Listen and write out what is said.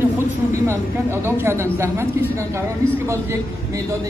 خودشون به این مملکت ادا کردن، زحمت کشیدن. قرار نیست که باز یک مقدار.